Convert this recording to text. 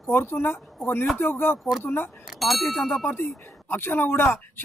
కోరుతున్నా, ఒక నిరుద్యోగిగా కోరుతున్నా. భారతీయ జనతా పార్టీ పక్షాన కూడా.